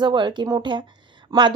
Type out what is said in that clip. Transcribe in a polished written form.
जवळ की मोठ्या.